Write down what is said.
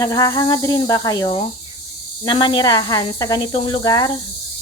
Naghahangad rin ba kayo na manirahan sa ganitong lugar?